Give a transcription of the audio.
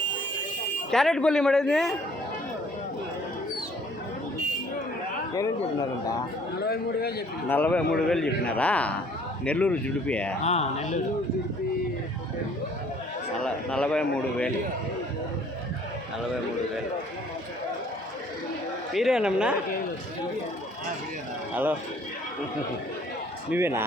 Carrot పల్లి madam, carrot చెప్పినారంట. 43,000 చెప్పినారా? Nellore జోడిపి. Nellore. 43,000, 43,000. మీరేనమ్మా? Hello, నువ్వేనా?